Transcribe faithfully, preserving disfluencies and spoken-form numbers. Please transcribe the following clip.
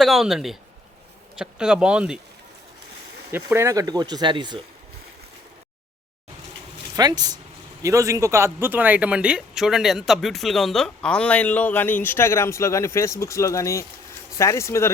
చక్కగా ఉందండి, చక్కగా బాగుంది. ఎప్పుడైనా కట్టుకోవచ్చు శారీస్. ఫ్రెండ్స్, ఈరోజు ఇంకొక అద్భుతమైన ఐటమ్ అండి. చూడండి ఎంత బ్యూటిఫుల్గా ఉందో. ఆన్లైన్లో కానీ, ఇన్స్టాగ్రామ్స్లో కానీ, ఫేస్బుక్స్లో కానీ శారీస్ మీద.